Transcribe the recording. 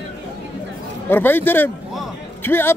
40 درهم. تبيعها.